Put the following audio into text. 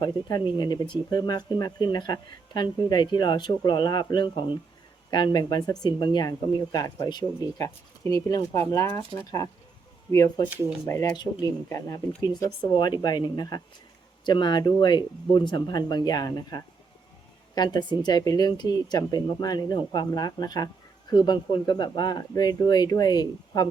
ขอให้ทุกท่านมีเงินในบัญชีเพิ่มมากขึ้นมากขึ้นนะคะ ท่านผู้ใดที่รอโชครอลาภเรื่องของการแบ่งปันทรัพย์สินบางอย่างก็มีโอกาสขอให้โชคดีค่ะ ทีนี้เป็นเรื่องของความรักนะคะ Wheel of Fortune ใบแรกโชคดีเหมือนกันนะ เป็น Queen of Swords อีกใบหนึ่งนะคะ จะมาด้วยบุญสัมพันธ์บางอย่างนะคะ การตัดสินใจเป็นเรื่องที่จำเป็นมากๆในเรื่องของความรักนะคะ คือบางคนก็แบบว่าด้วยความ